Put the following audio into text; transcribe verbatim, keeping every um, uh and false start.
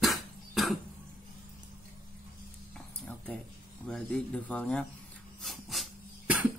Oke, berarti defaultnya.